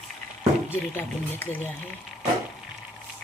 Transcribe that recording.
जिरे टाकून घेतलेले आहे.